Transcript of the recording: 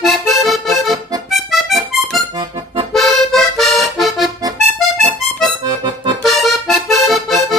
(no speech)